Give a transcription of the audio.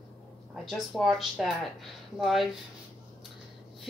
I just watched that live.